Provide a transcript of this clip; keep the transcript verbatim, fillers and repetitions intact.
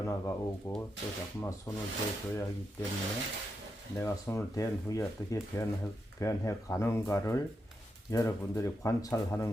변화가 오고 또 자꾸만 손을 대줘야 하기 때문에 내가 손을 댄 후에 어떻게 변해, 변해 가는가를 여러분들이 관찰하는.